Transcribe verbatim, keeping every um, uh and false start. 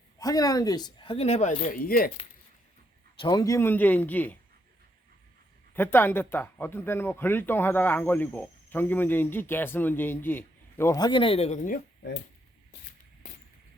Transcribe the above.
확인하는 게 있어요. 확인해 봐야 돼요. 이게 전기 문제인지 됐다 안 됐다. 어떤 때는 뭐 걸릴 동 하다가 안 걸리고 전기 문제인지 가스 문제인지 이걸 확인해야 되거든요. 예.